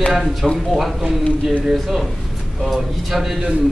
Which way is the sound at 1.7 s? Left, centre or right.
Centre.